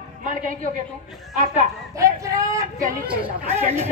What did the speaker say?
मन कहीं क्यों के तू? आता। चली चली, चली।